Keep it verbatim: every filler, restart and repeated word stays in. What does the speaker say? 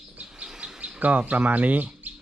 ก็ประมาณนี้